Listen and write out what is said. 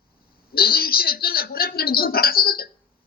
너희 육신에 들려 보내버리면 너는 다 쓰러져.